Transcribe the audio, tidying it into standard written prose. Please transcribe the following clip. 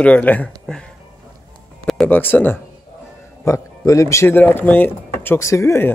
Öyle. Baksana. Bak böyle bir şeyleri atmayı çok seviyor ya.